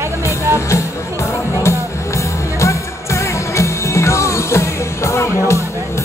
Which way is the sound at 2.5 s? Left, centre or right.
Left.